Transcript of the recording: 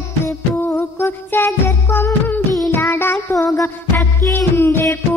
പൂക്കും ഷജർ കൊമ്പിലാടാൻ പോകാം. ഹക്കിന്റെ.